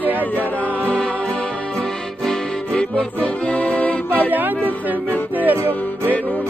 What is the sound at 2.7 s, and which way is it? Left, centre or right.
Music, left.